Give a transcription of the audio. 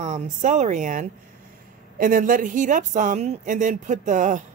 celery in, and then let it heat up some, and then put the